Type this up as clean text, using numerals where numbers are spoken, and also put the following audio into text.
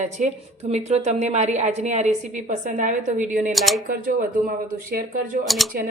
છે. તો મિત્રો, તમને મારી આજની આ રેસીપી પસંદ આવે તો વિડીયોને લાઇક કરજો, વધુમાં વધુ શેર કરજો અને ચેનલ.